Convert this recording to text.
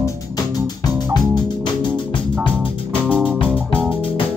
(no speech)